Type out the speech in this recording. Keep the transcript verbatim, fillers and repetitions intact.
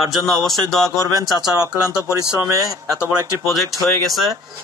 তার জন্য অবশ্যই দোয়া করবেন। চাচার অক্লান্ত পরিশ্রমে এত বড় একটি প্রজেক্ট হয়ে গেছে।